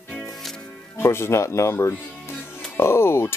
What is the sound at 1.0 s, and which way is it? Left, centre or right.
Speech, left.